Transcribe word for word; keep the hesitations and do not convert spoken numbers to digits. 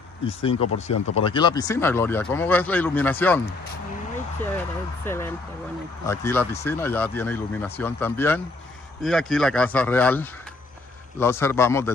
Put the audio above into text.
Y cinco por ciento. Por aquí la piscina, Gloria. ¿Cómo ves la iluminación? Muy chévere, excelente, bonito. Aquí la piscina ya tiene iluminación también. Y aquí la Casa Real la observamos desde